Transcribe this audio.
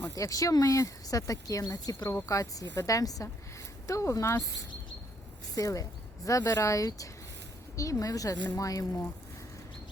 От, якщо ми все-таки на ці провокації ведемося, то в нас сили забирають, і ми вже не маємо.